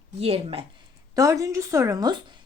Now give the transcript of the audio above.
20. Dördüncü sorumuz.